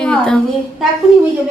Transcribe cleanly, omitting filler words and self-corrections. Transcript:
দিতাম। এখনই হয়ে যাবে।